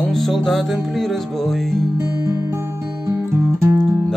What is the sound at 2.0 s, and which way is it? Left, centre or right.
Music, right.